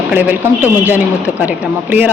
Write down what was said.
ಮಕ್ಕಳೇ, welcome to ಮುಂಜಾನೆ ಮುತ್ತು ಕಾರ್ಯಕ್ರಮ. ಪ್ರಿಯರ.